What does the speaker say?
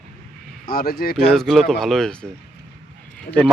আর এই যে এটা পেঁয়াজগুলো তো ভালো হয়েছে।